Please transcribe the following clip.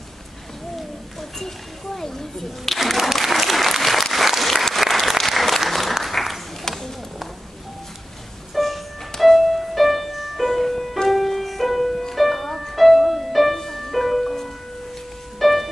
我记过以前。